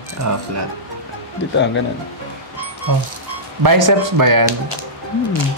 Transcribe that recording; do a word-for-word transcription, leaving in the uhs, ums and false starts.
Ah, flat. Dito, ganun. Oh. Biceps ba yan? Hmm.